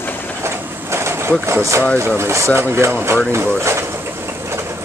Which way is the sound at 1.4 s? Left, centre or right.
Right.